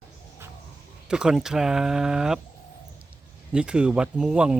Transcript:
ทุกคนครับ นี่คือวัดม่วง